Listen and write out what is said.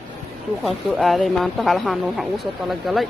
Suuqaan soo aaday maanta, halahaana waxaan ugu soo talagalay.